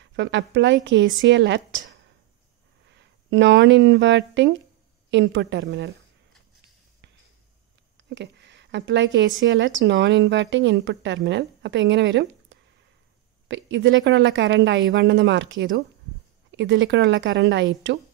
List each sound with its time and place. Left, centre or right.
0.0 s speech: right
8.0 s a sound: right
9.4 s speech: right